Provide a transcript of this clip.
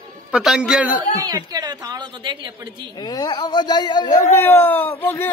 पतंग के। नहीं अटकेड़ो थालो तो देख लिया पड़ जी। ए, अब जाई, अब गयो, वो गयो।